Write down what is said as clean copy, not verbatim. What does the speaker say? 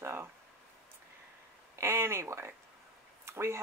So anyway, we